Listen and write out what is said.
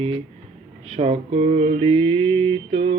সকলই।